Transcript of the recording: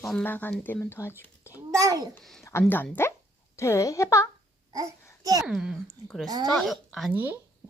엄마가 안 되면 도와줄게. 안 돼, 안 돼? 돼, 해봐. 그랬어? 아니.